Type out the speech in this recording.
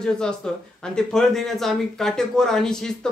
गरजेचं असतं आणि ते फळ देण्याचं आम्ही काटेकोर आणि शिस्त.